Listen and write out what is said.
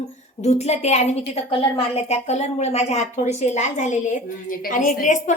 धुतलं ते आणि मी तिथं कलर मारले, त्या कलरमुळे माझे हात थोडेसे लाल झालेले आहेत. आणि ड्रेस पण.